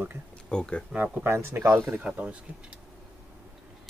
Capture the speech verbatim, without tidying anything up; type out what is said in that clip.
Okay. Okay, मैं आपको pants निकाल के दिखाता हूँ इसकी।